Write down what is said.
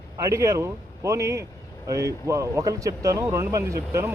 అడిగారు, పోనీ ఒకరికి చెప్తాను, రెండు మంది చెప్తాను.